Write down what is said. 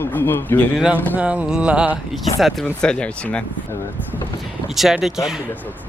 Görür Allah. 2 saattir bunu söylüyorum içimden. Evet. İçerideki Ben bile satın.